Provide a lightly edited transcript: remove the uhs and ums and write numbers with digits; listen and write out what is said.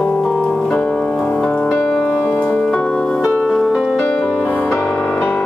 (no speech)